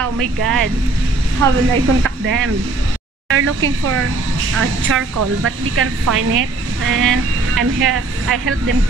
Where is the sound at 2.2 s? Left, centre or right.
Right.